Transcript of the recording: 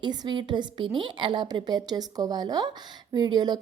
ఈ స్వీట్ రెసిపీని ఎలా ప్రిపేర్ చేసుకోవాలో వీడియోలోకి.